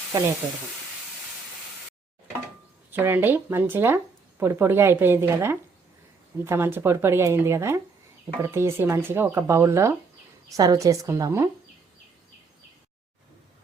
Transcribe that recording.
కలియపెడదాం. చూడండి, మంచిగా పొడి పొడిగా అయిపోయింది కదా. ఇంత మంచి పొడి పొడిగా అయింది కదా. ఇప్పుడు తీసి మంచిగా ఒక బౌల్లో సర్వ్ చేసుకుందాము.